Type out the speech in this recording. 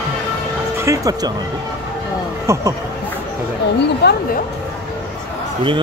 케이크 같지 않아 이거? 어. 가자. 은근 빠른데요? 우리는.